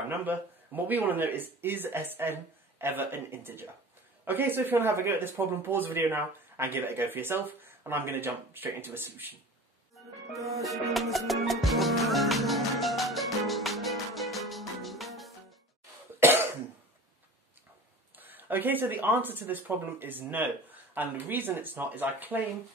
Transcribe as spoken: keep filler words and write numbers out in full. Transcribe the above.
Number, and what we want to know is, is S N ever an integer? Okay, so if you want to have a go at this problem, pause the video now and give it a go for yourself, and I'm going to jump straight into a solution. Okay, so the answer to this problem is no, and the reason it's not is I claim